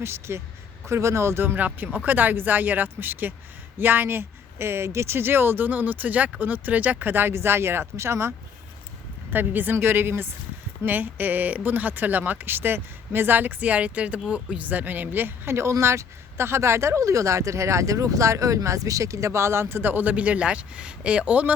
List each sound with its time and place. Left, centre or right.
0.0 s speech: right
1.5 s speech: right
9.3 s speech: right